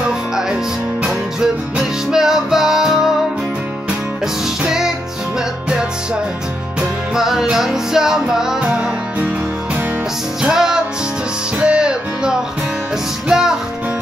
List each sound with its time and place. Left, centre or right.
1.0 s music: centre
4.6 s music: centre
7.2 s music: centre
10.4 s music: centre